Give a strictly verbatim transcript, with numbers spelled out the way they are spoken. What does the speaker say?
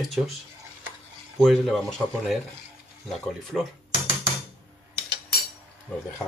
Hechos, pues le vamos a poner la coliflor. Los dejamos.